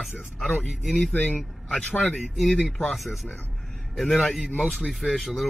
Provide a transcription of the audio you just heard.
Processed. I don't eat anything. I try not to eat anything processed now. And then I eat mostly fish, a little.